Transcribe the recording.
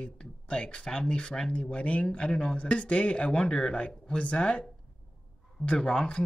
Like family friendly wedding. I don't know. This day I wonder, like, was that the wrong thing?